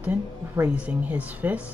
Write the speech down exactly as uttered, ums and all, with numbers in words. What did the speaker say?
Raising his fist.